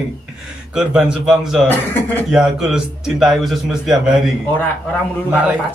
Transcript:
Korban sponsor. Ya aku lho cintai ususmu setiap hari. Ora melulu karo.